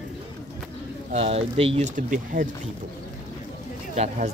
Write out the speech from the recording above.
They used to behead people that has